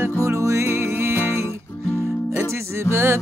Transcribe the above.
الكلوي انت الزباب.